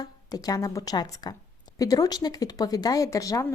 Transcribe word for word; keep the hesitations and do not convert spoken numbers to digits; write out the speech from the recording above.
Тетяна Бучацька. Підручник відповідає державному.